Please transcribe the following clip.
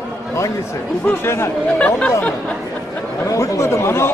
Hangisi? Ufuk Şener. Vallahi mi? Bıkmadım mı?